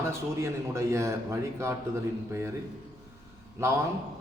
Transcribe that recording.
சூரியனினுடைய வழிகாட்டுதலின் பெயரில் நாம்.